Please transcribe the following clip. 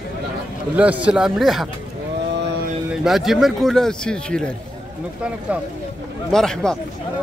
لا السلعة مليحة. ما عندي ما نقول السي جيلاني. نقطة نقطة. مرحبا.